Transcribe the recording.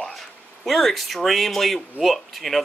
We were extremely whooped. You know,